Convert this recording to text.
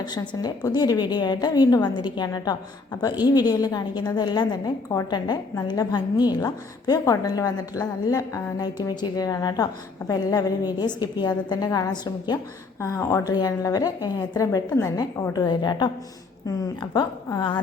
കളക്ഷൻസിന്റെ പുതിയൊരു വീഡിയോ ആയിട്ട് വീണ്ടും വന്നിരിക്കുകയാണ് കേട്ടോ. അപ്പോൾ ഈ വീഡിയോയിൽ കാണിക്കുന്നതെല്ലാം തന്നെ കോട്ടന്റെ നല്ല ഭംഗിയുള്ള പ്യുവർ കോട്ടണിൽ വന്നിട്ടുള്ള നല്ല നൈറ്റി മെറ്റീരിയലാണ് കേട്ടോ. അപ്പോൾ എല്ലാവരും വീഡിയോ സ്കിപ്പ് ചെയ്യാതെ തന്നെ കാണാൻ ശ്രമിക്കുക. ഓർഡർ ചെയ്യാനുള്ളവർ എത്രയും പെട്ടെന്ന് തന്നെ ഓർഡർ തരിക കേട്ടോ. അപ്പോൾ.